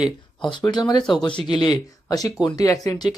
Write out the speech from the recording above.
हॉस्पिटलमध्ये चौकशी केली, अशी कोणती ॲक्सिडेंटची.